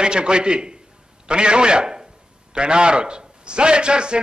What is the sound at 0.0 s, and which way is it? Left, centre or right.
A man's voice, right.